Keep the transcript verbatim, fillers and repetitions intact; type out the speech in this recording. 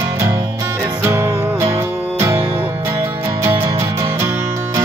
It's all.